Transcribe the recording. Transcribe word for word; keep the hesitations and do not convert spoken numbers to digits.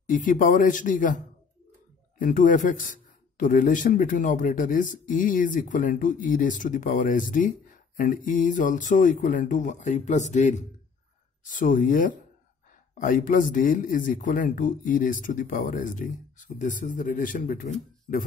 ई की power H D का into F x. तो relation between operator is E is equal to e raise to the power h d and E is also equal to I plus del. So here I plus del is equal to e raised to the power S D. So this is the relation between different.